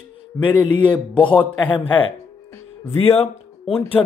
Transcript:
मेरे लिए बहुत अहम है। Wir unter